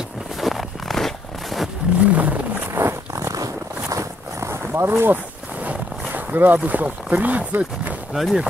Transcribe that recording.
Мороз градусов 30. Да нет.